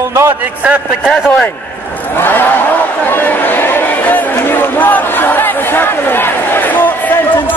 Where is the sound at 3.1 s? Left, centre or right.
Left.